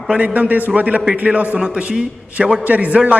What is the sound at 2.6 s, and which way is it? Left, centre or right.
Speech, right.